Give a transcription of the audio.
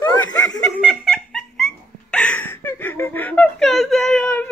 I got that on.